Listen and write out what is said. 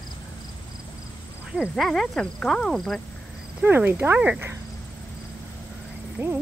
What is that? That's a gull, but it's really dark. I think.